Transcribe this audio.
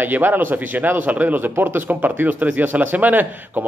Llevar a los aficionados al rey de los deportes con partidos 3 días a la semana, como